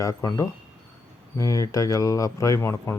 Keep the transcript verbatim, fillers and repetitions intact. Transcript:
ಹಾಕ್ಕೊಂಡು ನೀಟಾಗಿ ಎಲ್ಲ ಫ್ರೈ ಮಾಡಿಕೊಂಡು.